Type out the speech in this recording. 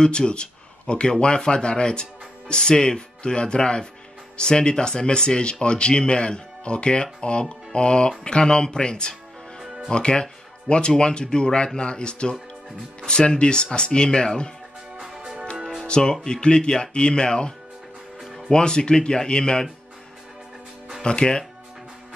Bluetooth, okay, Wi-Fi Direct, save to your drive, send it as a message or Gmail, okay, or Canon print. Okay, what you want to do right now is to send this as email. So you click your email. Once you click your email, okay,